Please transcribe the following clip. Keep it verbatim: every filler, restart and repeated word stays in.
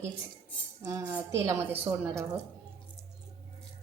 लगेच तेलामध्ये सोडणार आहोत.